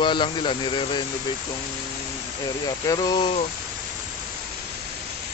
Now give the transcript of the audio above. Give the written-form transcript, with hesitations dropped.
Lang nila, nire-renovate yung area. Pero